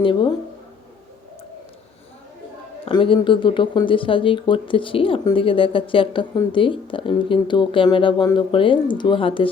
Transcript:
নেব। আমি কিন্তু দুটো খুন্তির সাহায্যেই করতেছি, আপনাদেরকে দেখাচ্ছি একটা খুন্তি। আমি কিন্তু ক্যামেরা বন্ধ করে দু হাতের।